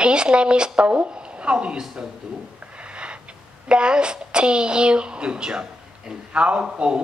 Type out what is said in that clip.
His name is Tu. How do you spell Tu? That's T-U. Good job. And how old